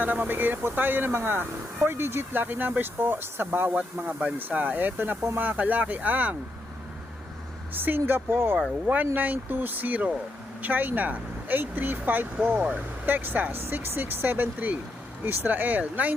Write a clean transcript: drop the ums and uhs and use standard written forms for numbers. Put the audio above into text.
Tara, mamigay na po tayo ng mga 4-digit lucky numbers po sa bawat mga bansa. Ito na po, mga kalaki, ang Singapore 1920, China 8354, Texas 6673, Israel.